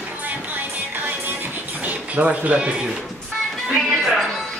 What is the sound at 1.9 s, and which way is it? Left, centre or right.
Speech, right.